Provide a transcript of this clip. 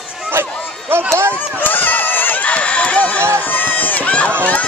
Go, Blake! Go, Blake!